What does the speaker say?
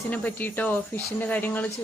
പറ്റിയിട്ടോ ഫിഷിന്റെ കാര്യങ്ങൾ.